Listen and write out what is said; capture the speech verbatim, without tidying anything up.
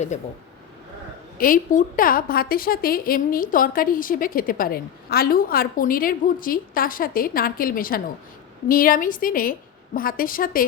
দেব। এই পুরটা ভাতের সাথে এমনি তরকারি হিসেবে খেতে পারেন। আলু আর পনিরের ভুর্জি, তার সাথে নারকেল মেশানো। নিরামিষ দিনে ভাতের সাথে।